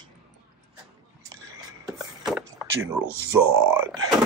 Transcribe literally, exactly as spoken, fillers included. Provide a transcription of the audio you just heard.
General Zod.